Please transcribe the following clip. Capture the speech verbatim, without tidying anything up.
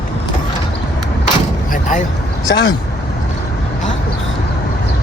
Kain tayo. Saan? Tapos.